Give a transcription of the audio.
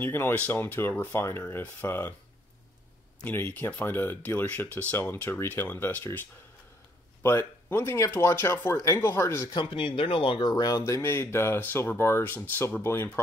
You can always sell them to a refiner if you can't find a dealership to sell them to retail investors. But one thing you have to watch out for, Engelhard is a company, they're no longer around. They made silver bars and silver bullion